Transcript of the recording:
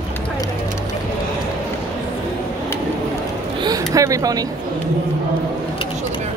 Hi, every pony.